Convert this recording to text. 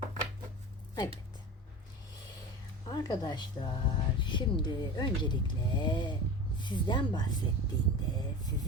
Evet. Arkadaşlar, şimdi öncelikle sizden bahsettiğinde sizi